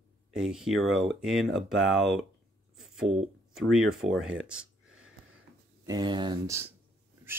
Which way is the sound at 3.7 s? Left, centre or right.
Centre.